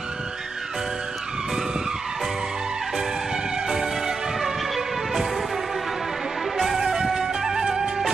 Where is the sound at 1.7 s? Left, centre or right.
Centre.